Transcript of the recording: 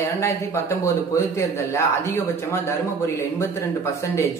2019 பொது தேர்தலில் அதிகபட்சமா தருமபுரியில 82%.